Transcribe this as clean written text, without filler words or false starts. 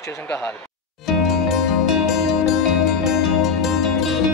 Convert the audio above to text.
Station का हाल।